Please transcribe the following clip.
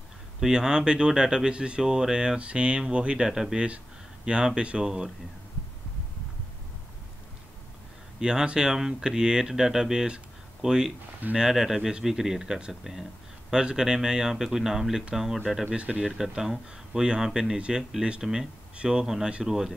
तो यहाँ पे जो डेटाबेस शो हो रहे हैं, सेम वही डेटाबेस यहाँ पे शो हो रहे हैं। यहाँ से हम क्रिएट डेटाबेस, कोई नया डेटाबेस भी क्रिएट कर सकते हैं। फ़र्ज़ करें मैं यहाँ पे कोई नाम लिखता हूँ और डेटाबेस क्रिएट करता हूँ, वो यहाँ पे नीचे लिस्ट में शो होना शुरू हो जाए।